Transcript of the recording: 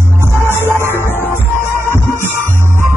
(no speech)